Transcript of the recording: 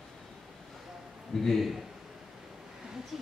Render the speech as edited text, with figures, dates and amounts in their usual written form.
Bidi.